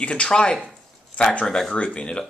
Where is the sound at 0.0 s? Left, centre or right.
Left.